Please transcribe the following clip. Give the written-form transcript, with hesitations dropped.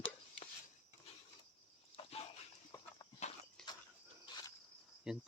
Yan.